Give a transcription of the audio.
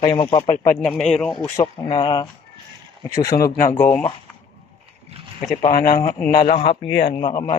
Kayo magpapalipad na mayroong usok na nagsusunog na goma. Kasi pag nalanghap nyo yan, mga.